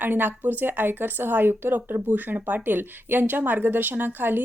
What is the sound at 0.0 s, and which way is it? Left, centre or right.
A woman's voice, right.